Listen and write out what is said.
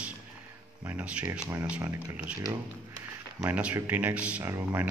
Minus 3x minus 1 equal to 0, minus 15x আৰু minus.